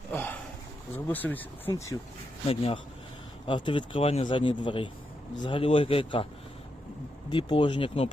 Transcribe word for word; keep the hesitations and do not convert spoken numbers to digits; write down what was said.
Зробив собі функцію на днях автовідкривання задніх дверей. Взагалі логіка яка? Дві положення кнопки.